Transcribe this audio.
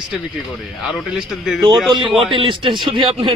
লিস্টে বিক্রি করি, আর ওটি লিস্টে তো ওটি লিস্টে যদি আপনি।